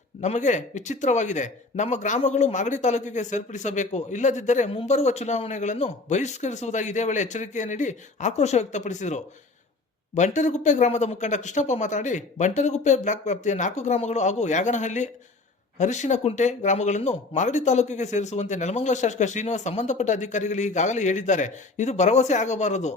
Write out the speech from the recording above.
ನಮಗೆ ವಿಚಿತ್ರವಾಗಿದೆ. ನಮ್ಮ ಗ್ರಾಮಗಳು ಮಾಗಡಿ ತಾಲೂಕಿಗೆ ಸೇರ್ಪಡಿಸಬೇಕು. ಇಲ್ಲದಿದ್ದರೆ ಮುಂಬರುವ ಚುನಾವಣೆಗಳನ್ನು ಬಹಿಷ್ಕರಿಸುವುದಾಗಿ ಇದೇ ವೇಳೆ ಎಚ್ಚರಿಕೆ ನೀಡಿ ಆಕ್ರೋಶ ವ್ಯಕ್ತಪಡಿಸಿದರು. ಬಂಟರಗುಪ್ಪೆ ಗ್ರಾಮದ ಮುಖಂಡ ಕೃಷ್ಣಪ್ಪ ಮಾತನಾಡಿ, ಬಂಟರಗುಪ್ಪೆ ಬ್ಲಾಕ್ ವ್ಯಾಪ್ತಿಯ ನಾಲ್ಕು ಗ್ರಾಮಗಳು ಹಾಗೂ ಯಾಗನಹಳ್ಳಿ, ಅರಿಶಿನಕುಂಟೆ ಗ್ರಾಮಗಳನ್ನು ಮಾಗಡಿ ತಾಲೂಕಿಗೆ ಸೇರಿಸುವಂತೆ ನೆಲಮಂಗಲ ಶಾಸಕ ಶ್ರೀನಿವಾಸ್ ಸಂಬಂಧಪಟ್ಟ ಅಧಿಕಾರಿಗಳಿಗೆ ಈಗಾಗಲೇ ಹೇಳಿದ್ದಾರೆ. ಇದು ಭರವಸೆ ಆಗಬಾರದು.